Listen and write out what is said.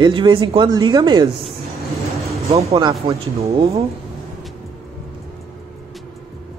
Ele de vez em quando liga mesmo. Vamos pôr na fonte de novo.